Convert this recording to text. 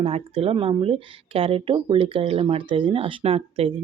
ಹಾಕ್ತಿಲ್ಲ, ಮಾಮೂಲಿ ಕ್ಯಾರೆಟು ಹುರುಳಿಕಾಯಿ ಎಲ್ಲ ಮಾಡ್ತಾಯಿದ್ದೀನಿ, ಅರಿಶಿನ ಹಾಕ್ತಾಯಿದ್ದೀನಿ.